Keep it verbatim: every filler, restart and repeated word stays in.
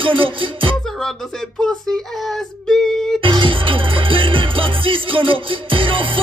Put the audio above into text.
I Rondo said pussy ass bitch. Per noi impazziscono. Tiro.